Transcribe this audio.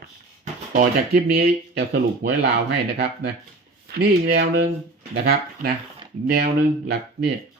ต่อจากคลิปนี้จะสรุปหวยลาวให้นะครับนะ นี่อีกแนวหนึ่งนะครับนะอีกแนวหนึ่งหลักนี่